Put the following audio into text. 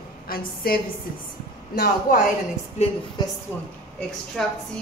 and services. Now, go ahead and explain the first one, extractive.